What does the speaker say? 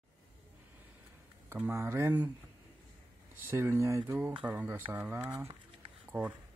Kemarin sealnya itu kalau nggak salah.